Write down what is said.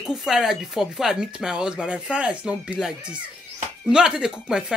Cook fried rice before I meet my husband. My fried rice not be like this. You know how I take dey cook my fried.